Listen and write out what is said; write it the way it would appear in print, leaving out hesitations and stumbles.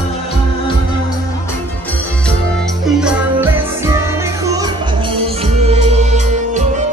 Tal vez sea mejor para los dos.